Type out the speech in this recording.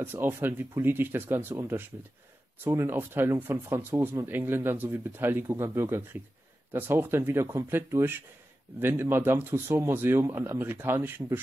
Auffallen, wie politisch das Ganze unterschwellt. Zonenaufteilung von Franzosen und Engländern sowie Beteiligung am Bürgerkrieg. Das haucht dann wieder komplett durch, wenn im Madame Tussauds Museum an amerikanischen.